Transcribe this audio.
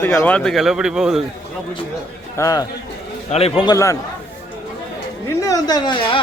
வாழ்த்துக்கள், வாழ்த்துக்கள். எப்படி போகுது? நாளை பொங்கல் தான். நின்று வந்தாங்க.